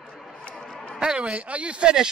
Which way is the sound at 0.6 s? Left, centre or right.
Centre.